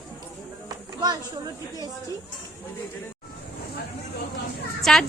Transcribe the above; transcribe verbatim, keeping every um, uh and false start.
বল, solo ট্রিপে এসেছি। চার।